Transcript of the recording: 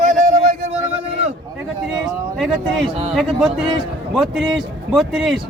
31, 31, 31, 32, 32, 32।